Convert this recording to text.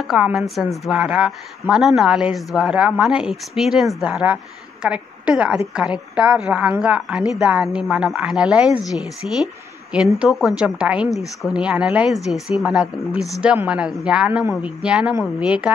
Common sense ద్వారా, మన knowledge ద్వారా, మన ఎక్స్పీరియన్స్ ద్వారా కరెక్ట్గా అది కరెక్టా రాంగా అని దాన్ని మనం అనలైజ్ చేసి, ఎంతో కొంచెం టైం తీసుకొని అనలైజ్ చేసి, మన విజ్డమ్, మన జ్ఞానము, విజ్ఞానము, వివేకాన్ని.